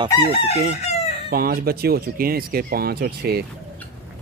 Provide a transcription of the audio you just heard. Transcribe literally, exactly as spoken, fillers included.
काफ़ी हो चुके हैं, पांच बच्चे हो चुके हैं इसके, पाँच और छः।